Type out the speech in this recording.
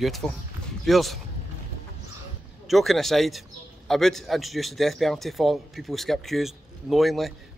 Beautiful. Viewers, joking aside, I would introduce the death penalty for people who skip queues knowingly.